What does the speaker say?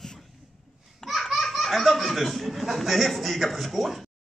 En dat is dus de HIV die ik heb gescoord.